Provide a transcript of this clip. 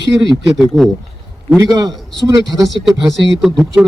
피해를 입게 되고 우리가 수문을 닫았을 때 발생했던 녹조.